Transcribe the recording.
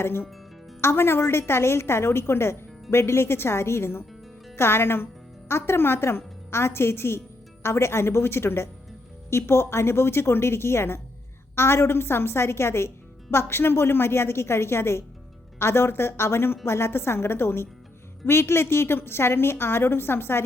കരഞ്ഞു. അവൻ അവളുടെ തലയിൽ തലോടിക്കൊണ്ട് ബെഡിലേക്ക് ചാരിയിരുന്നു. കാരണം അത്രമാത്രം ആ ചേച്ചി അവിടെ അനുഭവിച്ചിട്ടുണ്ട്. ഇപ്പോൾ അനുഭവിച്ചു കൊണ്ടിരിക്കുകയാണ്. ആരോടും സംസാരിക്കാതെ, ഭക്ഷണം പോലും മര്യാദയ്ക്ക് കഴിക്കാതെ. അതോർത്ത് അവനും വല്ലാത്ത സങ്കടം തോന്നി. വീട്ടിലെത്തിയിട്ടും ശരണ്യ ആരോടും.